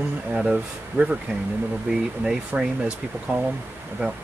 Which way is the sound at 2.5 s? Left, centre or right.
Right.